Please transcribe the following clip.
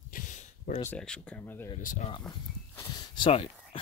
Where is the actual camera? There it is. All right. So,